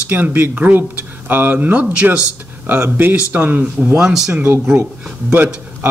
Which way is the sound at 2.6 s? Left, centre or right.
Right.